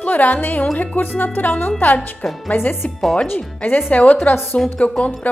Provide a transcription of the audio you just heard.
Explorar nenhum recurso natural na Antártica. Mas esse pode? Mas esse é outro assunto que eu conto para